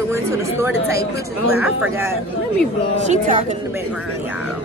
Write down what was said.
Went to the store to take pictures, but I forgot. Let me vlog. She talking in the background, y'all.